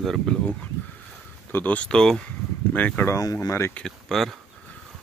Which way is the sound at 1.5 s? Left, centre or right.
Centre.